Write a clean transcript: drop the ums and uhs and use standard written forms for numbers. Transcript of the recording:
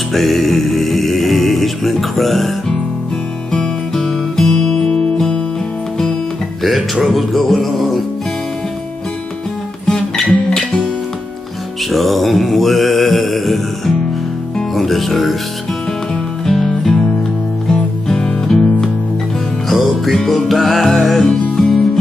Spaceman cry. There's trouble's going on somewhere on this earth. Oh, people dying.